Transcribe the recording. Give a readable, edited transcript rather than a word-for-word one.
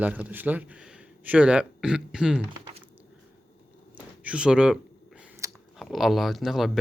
Arkadaşlar. Şöyle şu soru, Allah Allah, ne kadar.